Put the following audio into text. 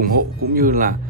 Ủng hộ cũng như là.